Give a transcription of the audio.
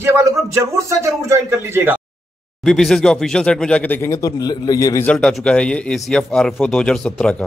ये वाला ग्रुप जरूर से जरूर ज्वाइन कर लीजिएगा। यूपीपीसीएस के ऑफिशियल साइट में जाके देखेंगे तो ये रिजल्ट आ चुका है, ये ACF RFO 2017 का।